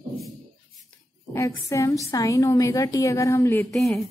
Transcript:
X m sine omega t अगर हम लेते हैं।